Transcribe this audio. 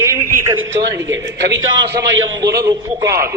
ఏమిటి కవిత్వం అని అడిగాడు. కవితా సమయంబున నొప్పు కాదు.